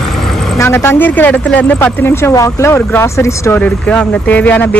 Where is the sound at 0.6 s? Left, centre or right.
Centre.